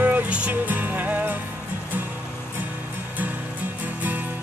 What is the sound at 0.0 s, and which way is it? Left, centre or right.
Music, right.